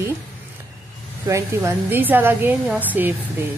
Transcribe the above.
21. These are again your safe range.